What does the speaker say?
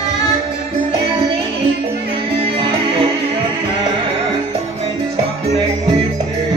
Kelingan.